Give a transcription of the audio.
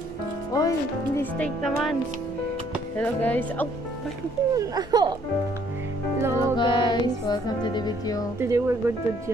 Oy, hindi straight naman. Hello guys. Oh, Hello guys. Welcome to the video. Today we're going to